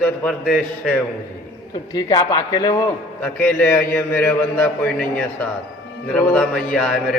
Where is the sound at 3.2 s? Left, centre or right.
Centre.